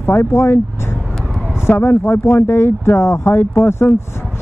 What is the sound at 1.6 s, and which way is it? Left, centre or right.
Speech, left.